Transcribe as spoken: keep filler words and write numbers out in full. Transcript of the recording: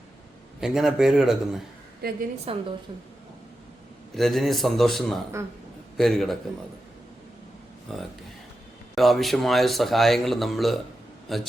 എങ്ങനെ പേര് കിടക്കുന്നത്? രജനി സന്തോഷം. രജനി സന്തോഷം എന്നാണ് പേര് കിടക്കുന്നത്. ഓക്കെ. ആവശ്യമായ സഹായങ്ങൾ നമ്മൾ.